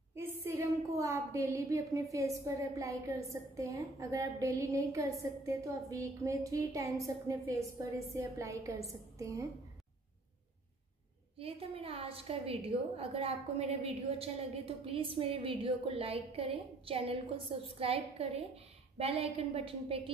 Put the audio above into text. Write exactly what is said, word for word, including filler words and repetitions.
इस सीरम को आप डेली भी अपने फेस पर अप्लाई कर सकते हैं। अगर आप डेली नहीं कर सकते तो आप वीक में थ्री टाइम्स अपने फेस पर इसे अप्लाई कर सकते हैं। ये था मेरा आज का वीडियो। अगर आपको मेरा वीडियो अच्छा लगे तो प्लीज़ मेरे वीडियो को लाइक करें, चैनल को सब्सक्राइब करें, bell icon button पे क्लिक।